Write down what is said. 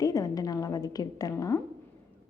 இதை வந்து நல்லா வதக்கி எடுத்துடலாம்.